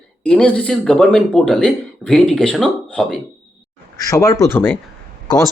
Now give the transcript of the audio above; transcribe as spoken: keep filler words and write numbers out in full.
এনএসডিসির government পোর্টালে ভেরিফিকেশনও হবে। সবার প্রথমে।